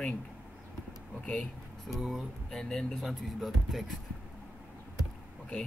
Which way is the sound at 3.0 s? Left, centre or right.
Centre.